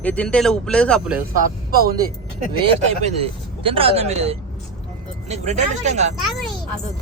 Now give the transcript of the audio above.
ఇది తింటే ఇలా ఉప్పు లేదు, సప్పు లేదు, సప్ప ఉంది, వేస్ట్ అయిపోయింది ఇది. తింటారా వదినా మీరు ఇది? నీకు బ్రెడ్ అంటే ఇష్టంగా?